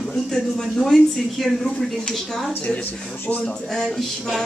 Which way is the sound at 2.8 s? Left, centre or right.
Left.